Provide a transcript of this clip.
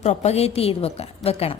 Propagate ചെയ്ത് വെക്കണം.